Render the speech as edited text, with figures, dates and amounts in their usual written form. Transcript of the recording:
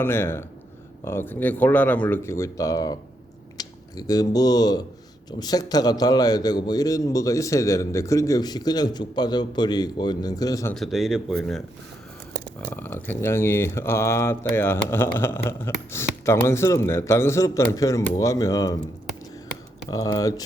굉장히 곤란함을 느끼고 있다. 그 뭐 좀 섹터가 달라야 되고 뭐 이런 뭐가 있어야 되는데 그런 게 없이 그냥 쭉 빠져버리고 있는 그런 상태다 이래 보이네. 아, 굉장히 아, 따야 당황스럽네. 당황스럽다는 표현은 뭐냐면.